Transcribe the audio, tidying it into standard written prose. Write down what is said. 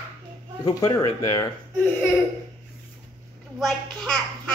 Who put her in there? What cat?